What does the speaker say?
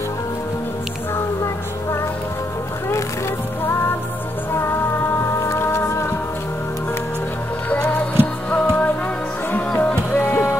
It's so much fun when Christmas comes to town. Presents for the children.